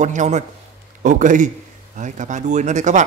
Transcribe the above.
Con heo luôn. Ok. Đấy, cả ba đuôi nó đây các bạn.